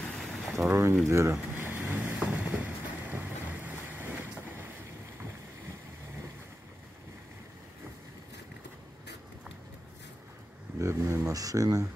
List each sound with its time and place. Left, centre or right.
0.0 s vehicle: centre
0.7 s speech: right
1.0 s a sound: right
1.8 s vehicle: right
10.8 s a sound: right
11.3 s speech: right